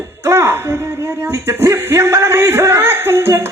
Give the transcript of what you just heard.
กล้า เดี๋ยวเดี๋ยวเดี๋ยวเดี๋ยว ที่จะเทียบเคียงบารมีเธอ ใจเย็น